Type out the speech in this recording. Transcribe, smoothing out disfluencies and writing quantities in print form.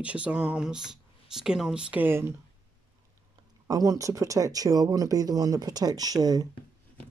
Nature's arms, skin on skin. I want to protect you. I want to be the one that protects you.